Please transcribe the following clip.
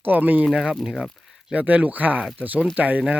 ก็มีนะครับนี่ครับ แล้วแต่ลูกค้าจะสนใจนะ